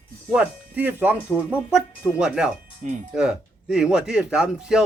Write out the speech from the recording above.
งวดที่12ถูกมาเบิดทุกงวดแล้ว อืม เออ นี่งวดที่13เสี่ยว